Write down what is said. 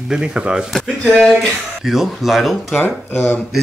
Dit ding gaat uit. Check! Lidl trui. Deze